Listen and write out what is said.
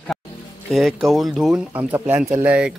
ते कौल धुवून आमचा प्लॅन चालला आहे.